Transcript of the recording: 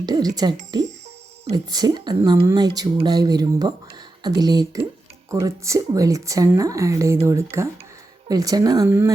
ഒരു ചട്ടി വെച്ച് അത് നന്നായി ചൂടായി വരുമ്പോൾ അതിലേക്ക് കുറച്ച് വെളിച്ചെണ്ണ ആഡ് ചെയ്ത് കൊടുക്കുക. വെളിച്ചെണ്ണ നന്നായി.